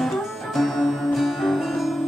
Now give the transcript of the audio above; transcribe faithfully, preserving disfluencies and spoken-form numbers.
(no speech)